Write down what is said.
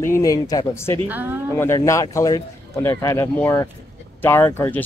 Leaning type of city. And when they're not colored, when they're kind of more dark or just